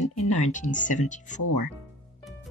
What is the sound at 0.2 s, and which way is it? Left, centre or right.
Speech, left.